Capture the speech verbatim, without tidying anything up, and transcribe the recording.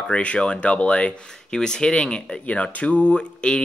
Ratio in double A. He was hitting, you know, two eighty.